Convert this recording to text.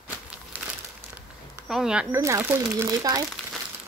Con nhỏ đứa nào khui giùm gì Mỹ coi.